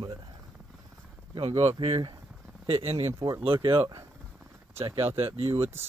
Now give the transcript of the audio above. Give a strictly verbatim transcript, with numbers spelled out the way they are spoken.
But we're gonna go up here, hit Indian Fort Lookout, check out that view with the